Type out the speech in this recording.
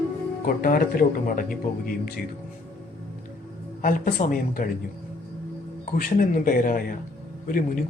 കൊട്ടാരത്തിലോട്ട് മടങ്ങിപ്പോവുകയും ചെയ്തു. അല്പസമയം കഴിഞ്ഞു. കുശൻ എന്നു പേരായ ഒരു മുനി.